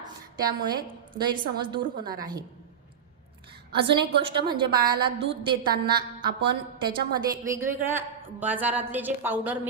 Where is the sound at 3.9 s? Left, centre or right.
Centre.